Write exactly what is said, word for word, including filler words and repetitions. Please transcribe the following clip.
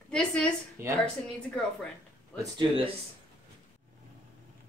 This is Yeah? Carson Needs a Girlfriend. Let's do this.